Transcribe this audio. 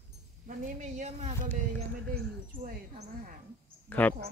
วันนี้ไม่เยอะมากก็เลยยังไม่ได้อยู่ช่วยทำอาหาร ครับ ของ